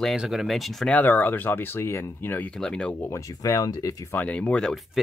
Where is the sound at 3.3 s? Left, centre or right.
Left.